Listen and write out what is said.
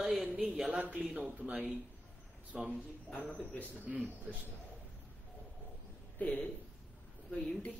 అవన్నీ ఎలా క్లీన్ అవుతున్నాయి స్వామీజీ అన్నది ప్రశ్న. ప్రశ్న. అంటే ఒక ఇంటికి.